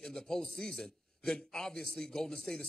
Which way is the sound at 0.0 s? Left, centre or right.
Centre.